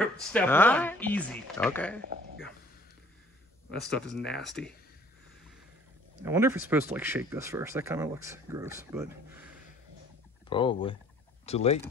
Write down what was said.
Step one, easy. Okay. Yeah. That stuff is nasty. I wonder if you're supposed to shake this first. That kind of looks gross, but probably too late.